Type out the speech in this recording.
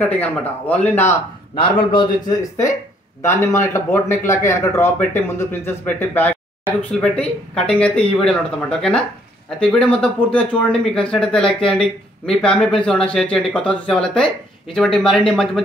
Cutting అనమాట. Only నా normal blouse ఇస్తే దాన్ని మనం ఇట్లా బోట్ నెక్ లాగా వెనక డ్రాప్ పెట్టి ముందు ప్రిన్సెస్ పెట్టి బ్యాక్ హుక్స్లు పెట్టి కటింగ్ అయితే ఈ వీడియోలో ఉంటుందన్నమాట. ఓకేనా? అయితే ఈ వీడియో మొత్తం పూర్తిగా చూడండి. మీకు నచ్చినట్టయితే లైక్ చేయండి, మీ ఫ్యామిలీ ఫ్రెండ్స్ ఏమైనా షేర్ చేయండి. కొత్తగా చూసే వాళ్ళైతే ఇటువంటి మరిన్ని మంచి మంచి